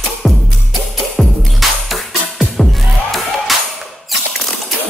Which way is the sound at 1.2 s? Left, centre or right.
Centre.